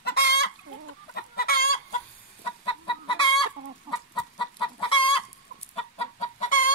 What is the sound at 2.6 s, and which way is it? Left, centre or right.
Chicken, centre.